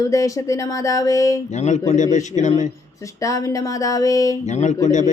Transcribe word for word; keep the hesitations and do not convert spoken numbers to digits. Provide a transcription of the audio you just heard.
ഉപദേശത്തിന്റെ മാതാവേ, ഞങ്ങൾക്ക് വേണ്ടി അപേക്ഷിക്കണമേ. സൃഷ്ടാവിന്റെ മാതാവേ, ഞങ്ങൾക്ക് വേണ്ടി.